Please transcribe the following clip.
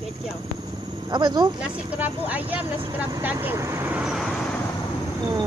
Apa itu? Nasi kerabu ayam, nasi kerabu daging.